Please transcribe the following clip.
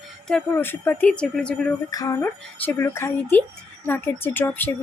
তারপর ওষুধপাতি যেগুলো যেগুলো ওকে খাওয়ানোর সেগুলো খাইয়ে দিই, নাকের যে ড্রপ সেগুলো।